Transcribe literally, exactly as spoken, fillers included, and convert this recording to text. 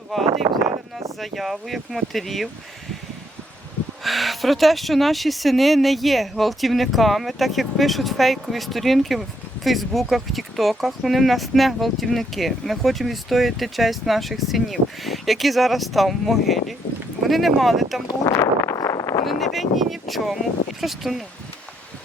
І взяли в нас заяву як матерів про те, що наші сини не є гвалтівниками, так як пишуть фейкові сторінки в фейсбуках, в тіктоках, вони в нас не гвалтівники. Ми хочемо відстояти честь наших синів, які зараз там в могилі. Вони не мали там бути, вони не винні ні в чому. І просто, ну,